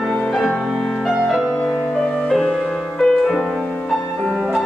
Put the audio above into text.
(no speech)